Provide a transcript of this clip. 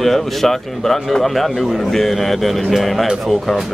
Yeah, it was shocking, but I knew we would be in at the end of the game. I had full confidence.